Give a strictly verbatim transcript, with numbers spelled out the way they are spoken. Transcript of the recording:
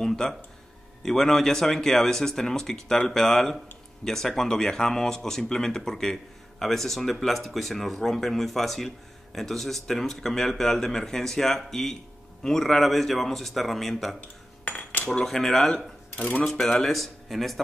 Punta. Y bueno, ya saben que a veces tenemos que quitar el pedal, ya sea cuando viajamos o simplemente porque a veces son de plástico y se nos rompen muy fácil. Entonces tenemos que cambiar el pedal de emergencia y muy rara vez llevamos esta herramienta. Por lo general, algunos pedales en esta